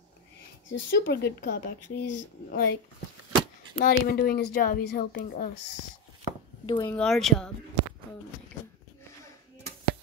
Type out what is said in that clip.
He's a super good cop, actually. He's like not even doing his job. He's helping us doing our job. Oh my god.